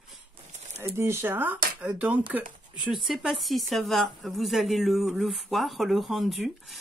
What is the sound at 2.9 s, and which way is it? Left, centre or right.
A woman's voice, centre.